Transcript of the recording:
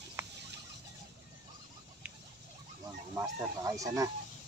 Yan, mga master, nakaisa na.